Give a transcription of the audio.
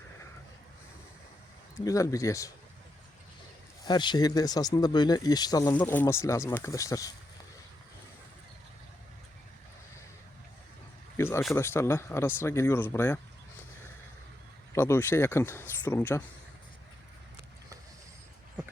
Güzel bir yer. Her şehirde esasında böyle yeşil alanlar olması lazım arkadaşlar. Biz arkadaşlarla ara sıra geliyoruz buraya. Radoviş'e yakın Strumca.